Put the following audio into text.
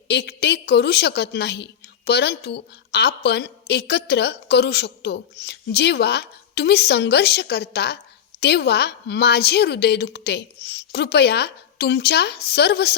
एकटे करू शकत नाही, परंतु आपण एकत्र करू शकतो. जेव्हा तुम्ही संघर्ष करता तेव्हा माझे हृदय दुखते. कृपया तुमच्या सर्व.